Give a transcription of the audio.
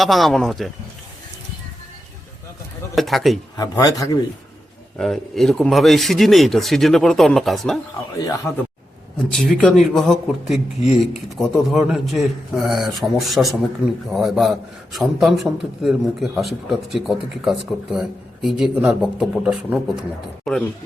ভাঙা মনে হচ্ছে থাকেই। হ্যাঁ, ভয় থাকবেই। এরকম ভাবে এই সিজনেই, এটা সিজনের পরে তো অন্য কাজ না। হ্যাঁ তো। জীবিকা নির্বাহ করতে গিয়ে কত ধরনের যে সমস্যার সম্মুখীন হতে হয় বা সন্তান সন্ততিদের মুখে হাসি ফোটাতে যে কত কি কাজ করতে হয়, এই যে ওনার বক্তব্যটা শোনো প্রথমত। করেন।